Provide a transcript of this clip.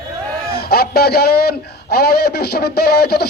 আপনারা জানেন, আমাদের বিশ্ববিদ্যালয়ে যত